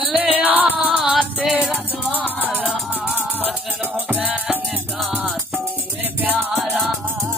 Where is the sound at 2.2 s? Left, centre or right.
Left.